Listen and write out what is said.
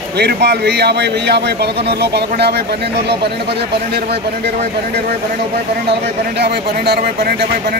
1000 రూపాయలు, 1050, 1050, 1100, 1150, 1200, 1210, 1220, 1220, 1220, 1230, 1240, 1250, 1260, 1270, 12.